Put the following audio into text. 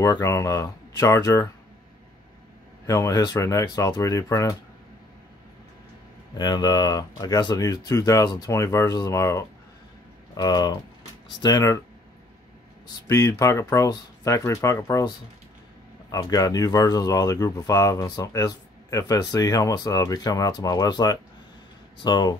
Working on a Charger helmet history next, all 3D printed. And I got some new 2020 versions of my standard Speed PocketPros, factory PocketPros. I've got new versions of all the Group of Five and some FSC helmets that'll be coming out to my website. So